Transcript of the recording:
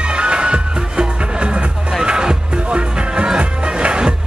เข้าใจ